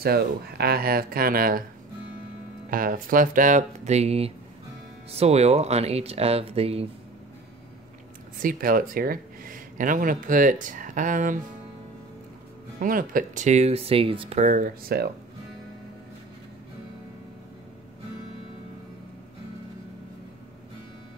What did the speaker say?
So I have kind of fluffed up the soil on each of the seed pellets here, and I'm going to put 2 seeds per cell.